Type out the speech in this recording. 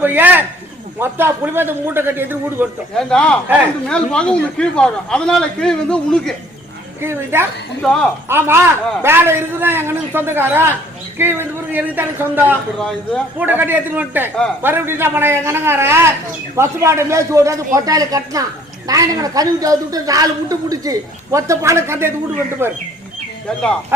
போய் மொத்தம் புளிமேத்த மூட்டை கட்டி எடுத்து வீட்டுக்கு வந்துட்டோம். ஏண்டா, அவனுக்கு மேல் பாகம், உனக்கு கீழ் பாகம். அதனால கீழ் வந்து உனக்கு. கீழ் விட்டா? உண்டா? ஆமா, மேல இருக்குதான் எங்க அண்ணனுக்கு சொந்தக்காரன். கீழ் வந்து பிறகு எனக்கு தானே சொந்தம். எப்படிடா இது? மூட்டை கட்டி எடுத்துட்டு வந்துட்டேன். மறுபடியும் என்ன பண்ண, எங்க அண்ணங்காரன் பசுமாட்டை மேய்ச்சி ஓட்டாந்து கொட்டாயில கட்டினான். நான் என்ன கழுவிட்டு வந்து விட்டு நாலு முட்டு முடிச்சு மொத்த பாலை கட்டை எடுத்து வீட்டுக்கு வந்துட்டு பாரு. ஏண்டா?